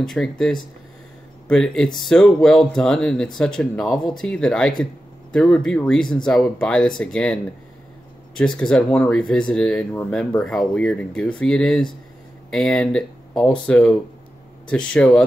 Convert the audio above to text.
Drink this, but it's so well done and it's such a novelty that there would be reasons I would buy this again just because I'd want to revisit it and remember how weird and goofy it is, and also to show.